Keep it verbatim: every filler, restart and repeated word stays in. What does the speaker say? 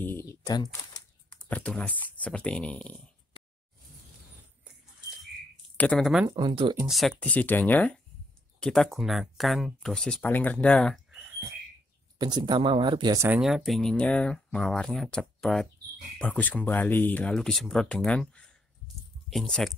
Dan bertunas seperti ini. Oke teman-teman, untuk insektisidanya kita gunakan dosis paling rendah. Pencinta mawar biasanya pengennya mawarnya cepat bagus kembali, lalu disemprot dengan insek.